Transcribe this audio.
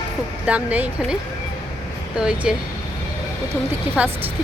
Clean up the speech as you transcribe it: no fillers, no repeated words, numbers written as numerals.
খুব দাম নেয় এখানে। তো এই যে প্রথম থেকে ফার্স্ট।